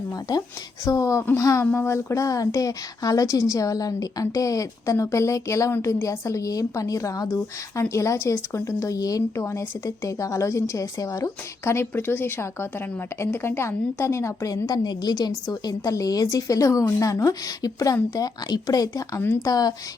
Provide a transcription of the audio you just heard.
అనమాట. సో మా అమ్మ వాళ్ళు కూడా అంటే ఆలోచించేవాళ్ళండి, అంటే తను పెళ్ళాక ఎలా ఉంటుంది, అసలు ఏం పని రాదు అండ్ ఎలా చేసుకుంటుందో ఏంటో అనేసి అయితే తెగ ఆలోచన చేసేవారు. కానీ ఇప్పుడు చూసి షాక్ అవుతారనమాట. ఎందుకంటే అంత నేను అప్పుడు ఎంత నెగ్లిజెన్స్, ఎంత లేజీ ఫెలోగా ఉన్నాను, ఇప్పుడైతే అంత.